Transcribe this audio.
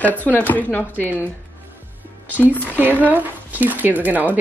Dazu natürlich noch den Cheesekäse. Cheesekäse, genau.